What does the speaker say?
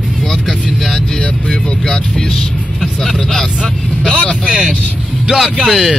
Водка Фінляндія, пиво Godfish. Все при нас. Dogfish! Dogfish!